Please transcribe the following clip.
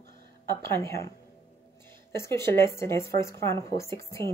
upon him. The scripture lesson is 1 Chronicles 16.